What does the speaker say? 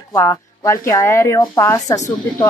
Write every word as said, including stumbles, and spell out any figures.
Qua qualche aereo passa subito.